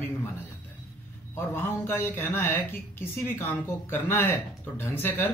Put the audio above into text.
में माना जाता है। और वहां उनका ये कहना है कि किसी भी काम को करना है तो ढंग से कर।